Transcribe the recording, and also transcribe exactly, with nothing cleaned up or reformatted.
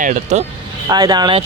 എടുത്തു. ആ, ഇതാണ്.